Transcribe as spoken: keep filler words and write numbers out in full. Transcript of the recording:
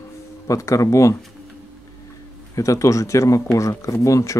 Под карбон. Это тоже термокожа. Карбон черный.